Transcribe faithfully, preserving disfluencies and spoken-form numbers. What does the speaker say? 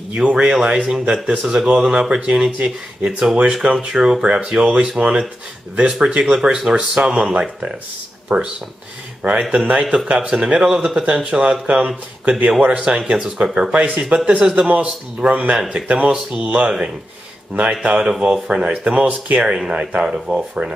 You realizing that this is a golden opportunity, it's a wish come true. Perhaps you always wanted this particular person or someone like this person, right? The Knight of Cups in the middle of the potential outcome could be a water sign, Cancer, Scorpio, or Pisces, but this is the most romantic, the most loving night out of all four nights, the most caring night out of all four nights.